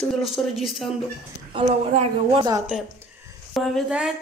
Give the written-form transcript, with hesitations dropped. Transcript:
Lo sto registrando. Allora raga, guardate, come vedete.